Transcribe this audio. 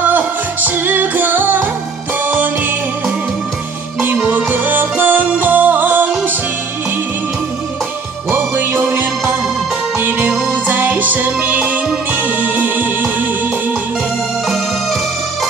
时隔多年，你我各分东西，我会永远把你留在生命里。